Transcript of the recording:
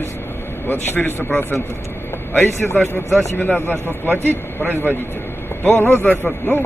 Вот 400%. А если, значит, вот за семена, значит, вот платить производителю, то оно, значит, вот, ну,